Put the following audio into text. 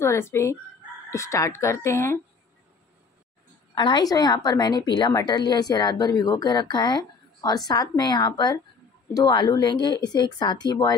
तो recipe start करते हैं। 250 यहाँ पर मैंने पीला मटर लिया, इसे रात भर भिगो के रखा है। और साथ में यहाँ पर 2 आलू लेंगे, इसे एक साथ ही बॉयल।